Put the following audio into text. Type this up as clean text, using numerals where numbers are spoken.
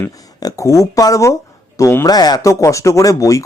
খুব পারবো, তোমরা এত কষ্ট করে বই।